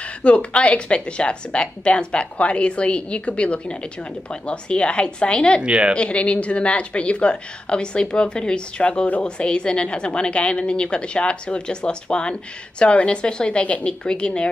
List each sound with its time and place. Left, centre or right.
0.0 s a woman's voice: left
5.6 s a woman's voice: right
5.9 s a woman's voice: left